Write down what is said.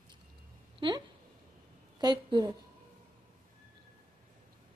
ಕೈ.